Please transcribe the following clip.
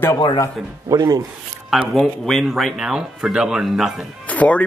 Double or nothing. What do you mean? I won't win right now for Double or Nothing. 40